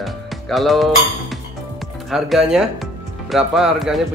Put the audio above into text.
Kalau harganya berapa harganya?